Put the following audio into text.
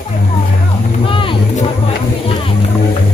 ไม่ว่าจะเป็นโรคภัยไข้เจ็บใน